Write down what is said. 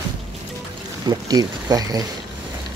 मिट्टी रखता है।